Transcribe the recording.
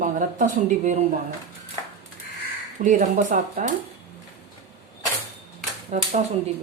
ரத்தம் சுண்டி போயிரும்பாங்க. புளி ரொம்ப சாப்பிட்டா ரத்தம் சுண்டி.